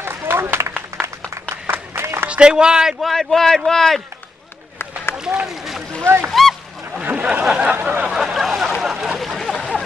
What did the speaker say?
Stay wide, wide, wide, wide. Armani, this is a race.